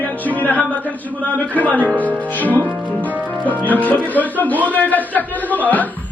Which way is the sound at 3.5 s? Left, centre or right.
Left.